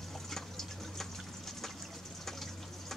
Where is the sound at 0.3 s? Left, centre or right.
Centre.